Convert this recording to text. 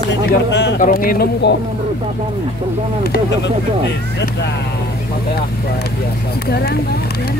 Kalau nginum kok. Merupakan tendangan bebas saja. Pakai apa biasa. Sekarang Pak.